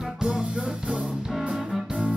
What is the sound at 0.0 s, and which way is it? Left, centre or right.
Music, centre.